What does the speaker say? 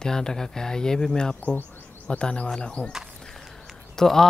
ध्यान रखा गया है, ये भी मैं आपको बताने वाला हूँ। तो।